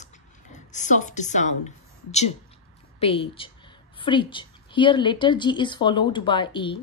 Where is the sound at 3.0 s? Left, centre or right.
Centre.